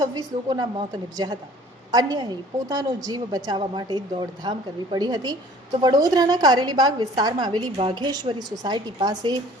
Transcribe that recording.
26 લોકોના મોત નીપજ્યા હતા. અન્યએ પોતાનો જીવ બચાવવા માટે દોડધામ કરવી પડી હતી. તો વડોદરાના કારેલીબાગ વિસ્તારમાં આવેલી વાઘેશ્વરી સોસાયટી પાસે.